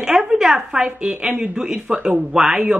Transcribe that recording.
Every day at 5 a.m. you do it for a while, your